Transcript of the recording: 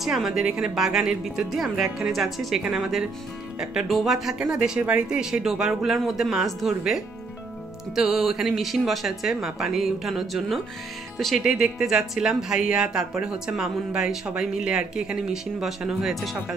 আমাদের এখানে বাগানের ভিতর দিয়ে আমরা এখানে যাচ্ছি, সেখানে আমাদের একটা ডোবা থাকে না দেশের বাড়িতে, সেই ডোবাগুলোর মধ্যে মাছ ধরবে। তো ওখানে মেশিন বসাচ্ছে পানি উঠানোর জন্য, তো সেটাই দেখতে যাচ্ছিলাম। ভাইয়া তারপরে হচ্ছে মামুন ভাই সবাই মিলে আর কি এখানে মেশিন বসানো হয়েছে সকাল।